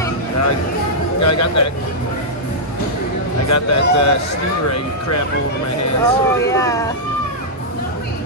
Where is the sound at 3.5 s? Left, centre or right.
Left.